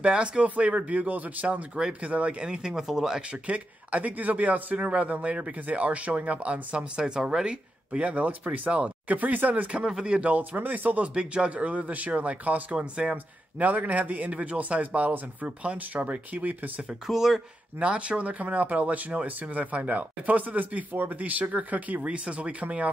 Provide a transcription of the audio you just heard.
Tabasco flavored Bugles, which sounds great because I like anything with a little extra kick. I think these will be out sooner rather than later because they are showing up on some sites already. But yeah, that looks pretty solid. Capri Sun is coming for the adults. Remember they sold those big jugs earlier this year in like Costco and Sam's? Now they're going to have the individual size bottles in Fruit Punch, Strawberry Kiwi, Pacific Cooler. Not sure when they're coming out, but I'll let you know as soon as I find out. I posted this before, but these Sugar Cookie Reese's will be coming out.